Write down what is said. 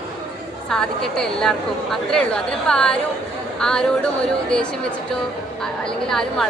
സാധിക്കട്ടെ എല്ലാവർക്കും, അത്രേ ഉള്ളൂ. അതിലിപ്പോൾ ആരും ആരോടും ഒരു ദേഷ്യം വെച്ചിട്ടോ അല്ലെങ്കിൽ ആരും.